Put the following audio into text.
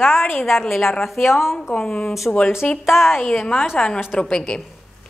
Y darle la ración con su bolsita y demás a nuestro peque.